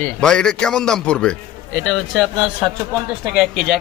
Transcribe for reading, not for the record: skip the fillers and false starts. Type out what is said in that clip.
ভাই, এটা কেমন দাম পড়বে? এটা হচ্ছে আপনার 750 টাকা এক কেজি।